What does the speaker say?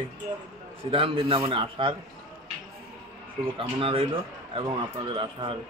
শ্রীধাম বৃন্দাবনে আসার শুভকামনা রইল এবং আপনাদের আসার।